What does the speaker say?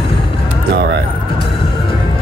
All right.